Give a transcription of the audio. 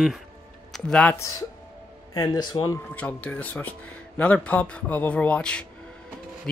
That and this one, which I'll do this first. Another pup of Overwatch.